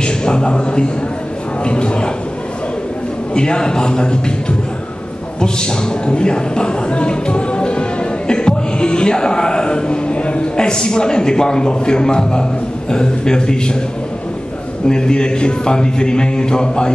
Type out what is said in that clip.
Parlava di pittura. Ileana parla di pittura. Possiamo con Ileana parlare di pittura. E poi Ileana è sicuramente quando affermava Beatrice nel dire che fa riferimento ai